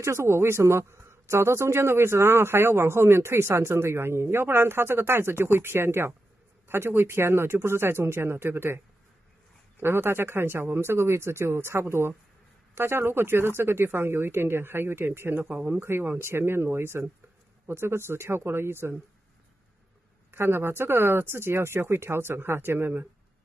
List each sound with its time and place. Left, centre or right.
0.0 s speech: right
15.5 s speech: right
15.8 s speech: right
20.2 s speech: right